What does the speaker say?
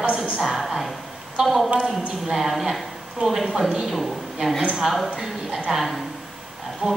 ก็ศึกษาไป ก็พบว่าจริง ๆ แล้วเนี่ยครูเป็นคนที่อยู่อย่างเมื่อเช้าที่อาจารย์ พูด